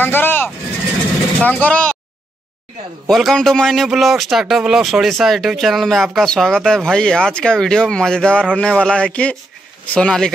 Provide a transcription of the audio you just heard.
Shankar Shankar. Welcome to my new blogs, tractor blogs Odisha YouTube channel में आपका स्वागत है। भाई आज का वीडियो मज़ेदार होने वाला है कि सोनालिका।